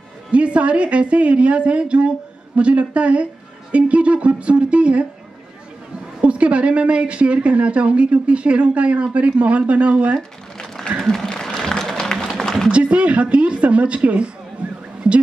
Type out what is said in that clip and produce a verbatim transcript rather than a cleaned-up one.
ये सारे ऐसे एरियाज हैं जो मुझे लगता है इनकी जो खूबसूरती है उसके बारे में मैं एक शेर कहना चाहूँगी, क्योंकि शेरों का यहाँ पर एक माहौल बना हुआ है। जिसे हकीर समझ के।